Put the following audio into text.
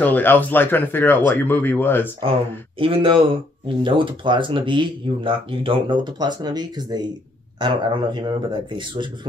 Totally. I was like trying to figure out what your movie was. Even though you know what the plot is gonna be, you don't know what the plot's gonna be because they, I don't know if you remember, but like they switch between.